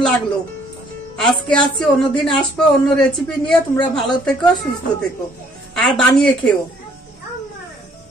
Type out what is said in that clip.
লাগলো। আজকে আসছি, অন্যদিন আসবো অন্য রেসিপি নিয়ে। তোমরা ভালো থেকো, সুস্থ থেকো, আর বানিয়ে খেও।